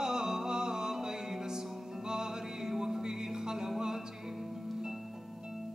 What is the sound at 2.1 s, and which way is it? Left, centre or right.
Music, centre.